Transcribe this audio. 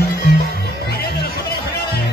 Ahí viene los señores.